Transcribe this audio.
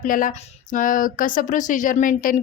आपल्याला कसं procedure maintain.